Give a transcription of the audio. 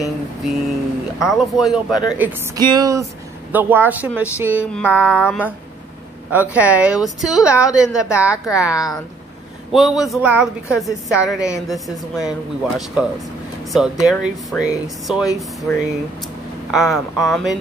The olive oil butter. Excuse the washing machine, Mom. Okay, it was too loud in the background. Well, it was loud because it's Saturday and this is when we wash clothes. So dairy-free, soy-free, almond.